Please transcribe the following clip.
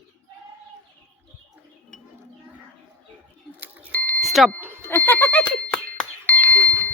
Stop.